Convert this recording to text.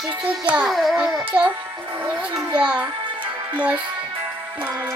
Сюда, а то сюда. Мама.